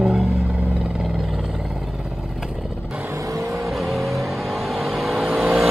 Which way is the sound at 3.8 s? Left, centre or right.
Centre.